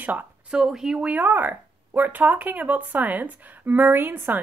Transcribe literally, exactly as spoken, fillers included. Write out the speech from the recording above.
Shop. So here we are. We're talking about science, marine science.